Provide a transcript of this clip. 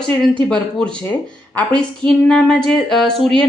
એન્ટીઓક્સિડન્ટથી ભરપૂર છે. આપણી સ્કિનનામાં જે સૂર્ય.